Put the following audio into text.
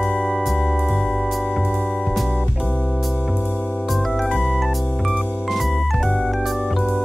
(no speech)